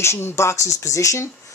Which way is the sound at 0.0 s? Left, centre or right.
Left.